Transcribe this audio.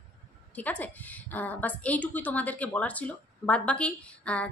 ঠিক আছে? বাস এইটুকুই তোমাদেরকে বলার ছিল। বাদ বাকি।